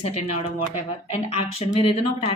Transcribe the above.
Attend అవ్వడం, what ever. And action, మీరు ఏదైనా ఒకటి.